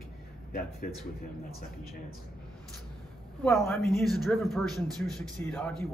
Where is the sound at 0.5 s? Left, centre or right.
Left.